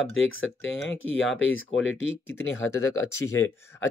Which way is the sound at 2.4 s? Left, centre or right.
Left.